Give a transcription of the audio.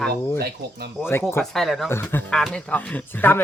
ใส่ครกนำ โอ้ย ครกก็ใส่แล้วเนาะ อ่านนี่เถาะ สิตำ